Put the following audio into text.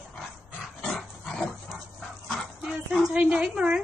Yeah, Sunshine Dagmar.